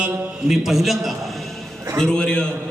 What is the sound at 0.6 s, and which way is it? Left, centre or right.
Speech, centre.